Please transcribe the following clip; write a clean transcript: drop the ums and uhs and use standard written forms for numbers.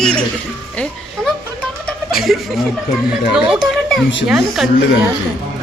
നോക്കണ്ട. നിമിഷം ഞാൻ ഫുള്ള് കാണിച്ചു.